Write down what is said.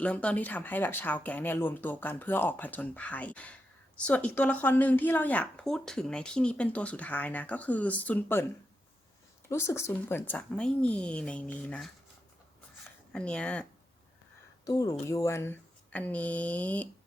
เริ่มต้นที่ทำให้แบบชาวแก๊งเนี่ยรวมตัวกันเพื่อออกผจญภัย ส่วนอีกตัวละครหนึ่งที่เราอยากพูดถึงในที่นี้เป็นตัวสุดท้ายนะ ก็คือซุนเปิ่น รู้สึกซุนเปิ่นจะไม่มีในนี้นะ อันเนี้ยตู้หรูยวน อันนี้